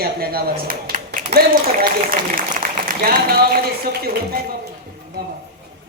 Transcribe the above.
आपल्या गावाचं. लय मोठं भाग्य आहे सगळे. ज्या गावामध्ये सप्ते होत नाही बाबा.